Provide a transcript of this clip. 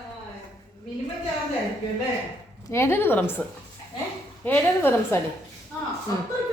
Minimum charge ആയിരിക്കും അല്ലേ? 7.5 dirhams. 7.5 dirhams അടി. ആ.